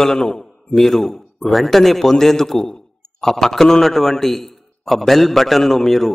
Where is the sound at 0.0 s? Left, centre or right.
Centre.